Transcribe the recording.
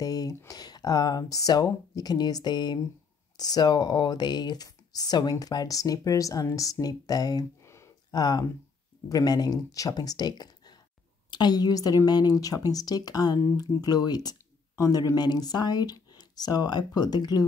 the saw. You can use the saw or the sewing thread snippers and snip the remaining chopping stick. I use the remaining chopping stick and glue it on the remaining side. So I put the glue.